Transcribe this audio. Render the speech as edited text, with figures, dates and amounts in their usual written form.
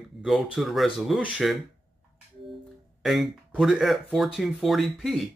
Go to the resolution and put it at 1440p.